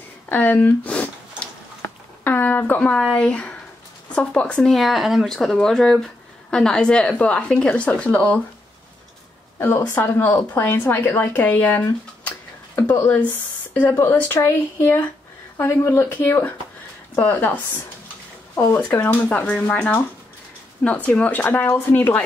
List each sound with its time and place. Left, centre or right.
0.3 s speech: left
2.2 s a sound: left
2.9 s speech: centre
9.6 s speech: left
12.3 s a sound: left
13.7 s speech: left
18.7 s speech: left
21.6 s speech: left
21.9 s speech: left